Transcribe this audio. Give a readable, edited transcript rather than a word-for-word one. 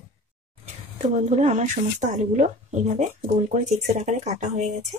তো বন্ধুরা, আমার সমস্ত আলুগুলো এইভাবে গোল করে চিপসের আকারে কাটা হয়ে গেছে।